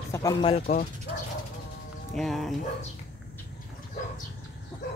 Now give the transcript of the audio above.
Sa kambal ko. Yan.